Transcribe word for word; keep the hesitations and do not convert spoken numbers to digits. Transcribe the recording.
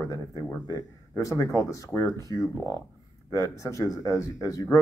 Than if they were big. There's something called the square cube law that essentially as, as, as you grow